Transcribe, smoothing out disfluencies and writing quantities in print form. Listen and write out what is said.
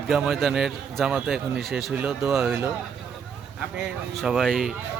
ঈদগাহ ময়দানের জামাতে এখনই শেষ হইল, দোয়া হইল। সবাই।